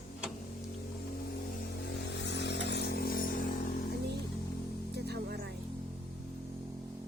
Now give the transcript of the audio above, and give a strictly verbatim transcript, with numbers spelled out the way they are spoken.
อันนี้ จะทำอะไร